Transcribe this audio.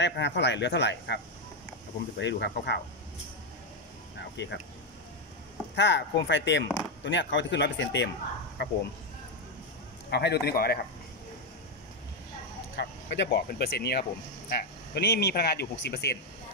พลังงานเท่าไหร่เหลือเท่าไหร่ครับ ผมจะเปิดให้ดูครับคร่าวๆโอเคครับ ถ้าโคมไฟเต็มตัวเนี้ยเขาจะขึ้น100%เต็มครับผม เอาให้ดูตัวนี้ก่อนก็ได้ครับ ครับก็จะบอกเป็นเปอร์เซ็นต์นี้ครับผมตัวนี้มีพลังงานอยู่ 60%